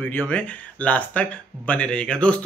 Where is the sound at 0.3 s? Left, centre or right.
Left.